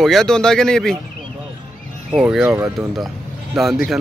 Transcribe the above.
हो गया दोंदा कि नहीं अभी? हो गया होगा दोंदा। दांत दिखाना।